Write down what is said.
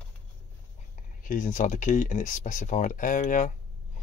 Keys inside the key in its specified area.